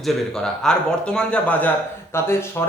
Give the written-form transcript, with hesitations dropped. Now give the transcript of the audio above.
খুঁজে বের করা। আর বর্তমান যা বাজার, তাতে